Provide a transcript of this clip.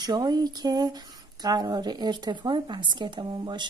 جایی که قرار ارتفاع basket مون باشه.